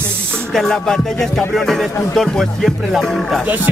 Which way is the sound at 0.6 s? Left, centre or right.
Centre.